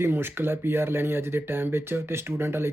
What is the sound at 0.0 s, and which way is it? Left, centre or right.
Speech, right.